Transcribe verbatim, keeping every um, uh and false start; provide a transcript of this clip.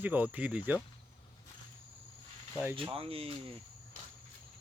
사이즈가 어떻게 되죠? 사이즈? 장이.